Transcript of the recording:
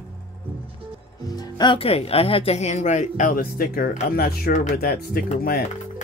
Okay, I had to handwrite out a sticker. I'm not sure where that sticker went.